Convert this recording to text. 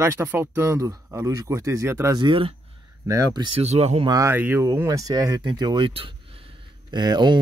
Está faltando a luz de cortesia traseira, né? Eu preciso arrumar aí um SR88, ou